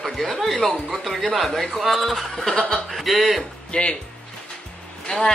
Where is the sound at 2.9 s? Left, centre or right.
Centre.